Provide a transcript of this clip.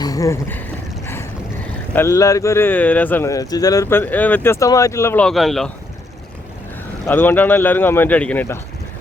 എല്ലാവർക്കും ഒരു രസമാണ്. വെച്ചാൽ ഒരു വ്യത്യസ്തമായിട്ടുള്ള വ്ളോഗാണല്ലോ, അതുകൊണ്ടാണ് എല്ലാവരും കമൻറ്റ് അടിക്കണേ കേട്ടോ.